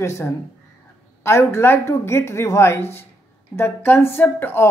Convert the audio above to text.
I would like to get revise the concept.